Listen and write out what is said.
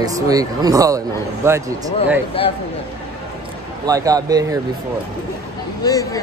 Next week, I'm balling on a budget today. Like I've been here before.